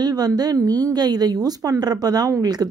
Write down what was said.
வந்து நீங்கள் இதை யூஸ் பண்ணுறப்ப தான் உங்களுக்கு.